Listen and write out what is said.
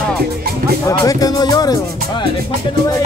Después que no llore. Después que no.